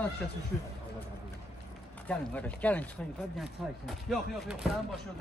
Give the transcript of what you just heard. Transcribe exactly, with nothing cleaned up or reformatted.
Gəlin qardaş, gəlin çıxın yuxarı, bir dənə çay için. Yox, yox, yox, sənin başın.